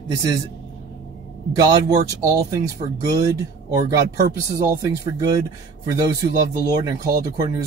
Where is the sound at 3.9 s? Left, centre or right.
Right.